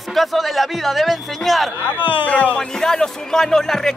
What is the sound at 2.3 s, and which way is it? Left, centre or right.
Speech, left.